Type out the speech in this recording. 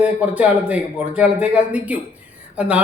കുറച്ച് കാലത്തേക്ക് അത് നിൽക്കും. അത്.